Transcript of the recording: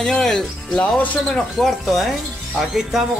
Señores, las 8 menos cuarto, ¿eh? Aquí estamos.